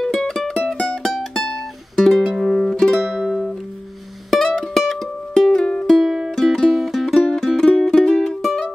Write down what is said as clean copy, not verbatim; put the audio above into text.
(no speech)